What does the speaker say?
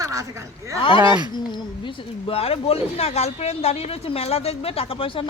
আরে বলিস না, গার্লফ্রেন্ড দাঁড়িয়ে রয়েছে, মেলা দেখবে, টাকা পয়সা।